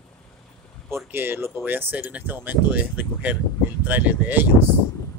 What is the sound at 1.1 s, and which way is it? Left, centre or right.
Speech, right.